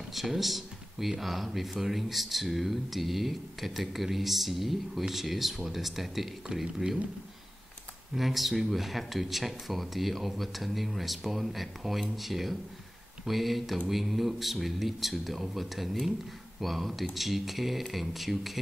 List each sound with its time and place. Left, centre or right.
0.1 s speech: centre
8.1 s speech: centre